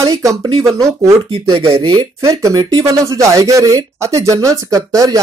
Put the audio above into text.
والی کمپنی ولوں کوٹ کیتے گئے ریٹ، فیر کمیٹی ولوں سجھائے گئے ریٹ اتے جنرل سکتر۔